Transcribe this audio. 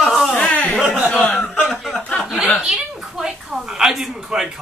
Yay, it's gone. You didn't quite call the I didn't quite.